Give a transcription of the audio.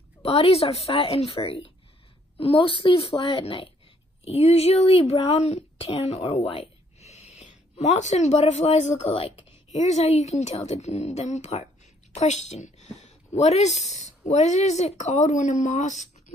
Bodies are fat and furry. Mostly fly at night. Usually brown, tan, or white. Moths and butterflies look alike. Here's how you can tell them apart. Question. What is it called when a moth